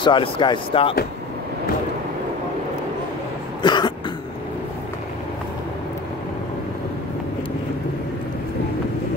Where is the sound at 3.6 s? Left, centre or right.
Centre.